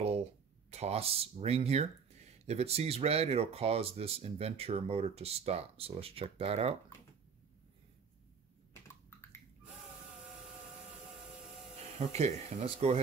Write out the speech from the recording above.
Toss ring here. If it sees red, it'll cause this Enventor motor to stop. So let's check that out. Okay, and let's go ahead.